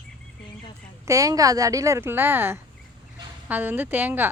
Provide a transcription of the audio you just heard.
தேங்காய் அது அடியில் இருக்குல்ல, அது வந்து தேங்காய்.